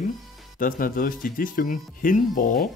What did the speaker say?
Dass natürlich die Dichtung hin war.